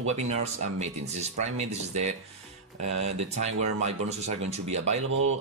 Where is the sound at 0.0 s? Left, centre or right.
Centre.